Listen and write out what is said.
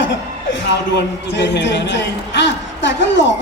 ข่าวด่วนจุด จริง เกิดเหตุ จริง แล้วเนี่ย จริงอ่ะแต่ก็หลอก